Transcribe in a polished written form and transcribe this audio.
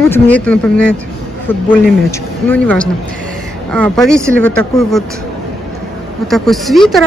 Вот мне это напоминает футбольный мячик. Но неважно. Повесили вот такой свитер.